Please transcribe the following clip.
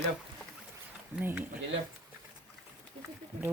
นี่ กินเร็ว ดู